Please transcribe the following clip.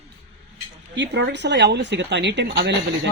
ಈ ಪ್ರಾಡಕ್ಟ್ಸ್ ಎಲ್ಲ ಯಾವಾಗಲೂ ಸಿಗುತ್ತಾ? Any time available ಇದೆ?